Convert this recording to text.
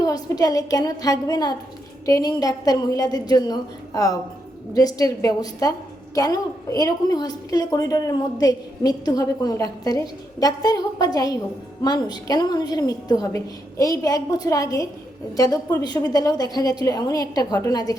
হসপিটালে কেন থাকবে না ট্রেনিং ডাক্তার মহিলাদের জন্য রেস্টের ব্যবস্থা? কেন এরকমই হসপিটালে করিডোরের মধ্যে মৃত্যু হবে কোনো ডাক্তারের? ডাক্তার হোক বা যাই হোক, মানুষ, কেন মানুষের মৃত্যু হবে? এই এক বছর আগে যাদবপুর বিশ্ববিদ্যালয়েও দেখা গেছিলো এমনই একটা ঘটনা।